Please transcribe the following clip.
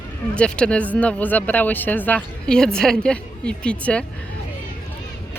Dziewczyny znowu zabrały się za jedzenie i picie.